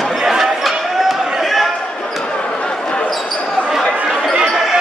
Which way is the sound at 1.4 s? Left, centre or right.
Centre.